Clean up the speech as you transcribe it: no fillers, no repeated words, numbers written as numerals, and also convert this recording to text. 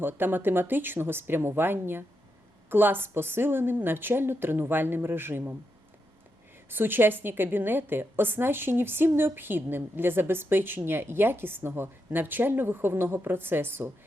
Та математичного спрямування, клас з посиленим навчально-тренувальним режимом. Сучасні кабінети оснащені всім необхідним для забезпечення якісного навчально-виховного процесу.